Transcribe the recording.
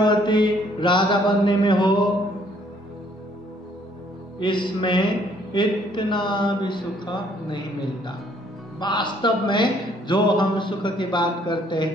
चक्रवर्ती राजा बनने में हो, इसमें इतना भी सुख नहीं मिलता। वास्तव में जो हम सुख की बात करते।